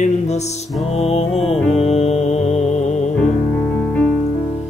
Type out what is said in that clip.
In the snow.